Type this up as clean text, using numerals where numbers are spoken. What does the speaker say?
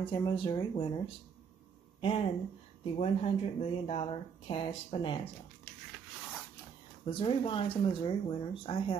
And Missouri Winners and the $100 million Cash Bonanza. Missouri Wines and Missouri Winners. I have